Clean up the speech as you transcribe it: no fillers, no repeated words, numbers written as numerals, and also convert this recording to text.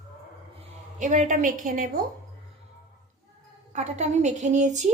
এবার এটা মেখে নেব। আটাটা আমি মেখে নিয়েছি।